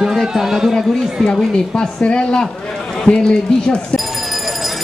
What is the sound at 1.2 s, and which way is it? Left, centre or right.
A woman's voice, centre.